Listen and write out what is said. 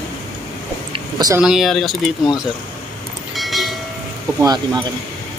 Kasi ang nangyayari kasi dito mga sir, upo natin makina.